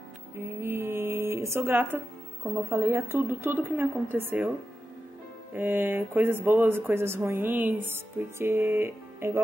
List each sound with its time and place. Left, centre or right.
0.4 s a sound: right
2.7 s speech: right
5.5 s speech: right